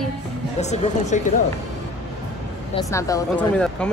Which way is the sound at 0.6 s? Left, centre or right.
Centre.